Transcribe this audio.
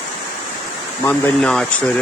Mandalina ağaçları.